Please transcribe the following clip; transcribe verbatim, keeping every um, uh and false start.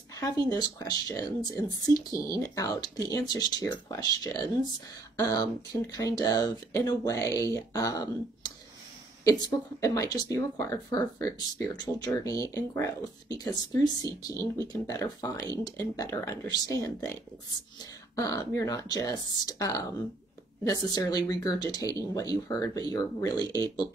Having those questions and seeking out the answers to your questions um, can kind of, in a way, um, it's it might just be required for our spiritual journey and growth, because through seeking, we can better find and better understand things. Um, you're not just um, necessarily regurgitating what you heard, but you're really able